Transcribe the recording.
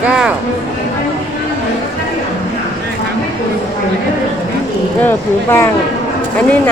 9 เออผิวบาง อันนี้